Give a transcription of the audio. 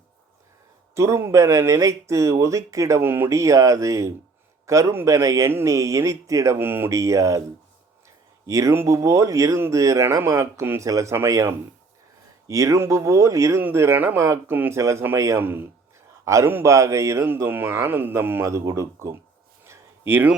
துரும்பென நினைத்து ஒதுக்கிடவும் முடியாது, கரும்பென எண்ணி இனித்திடவும் முடியாது. இரும்பு போல் இருந்து ரணமாக்கும் சில சமயம், இரும்பு போல் இருந்து ரணமாக்கும் சில சமயம், அரும்பாக இருந்தும் ஆனந்தம் அது கொடுக்கும்.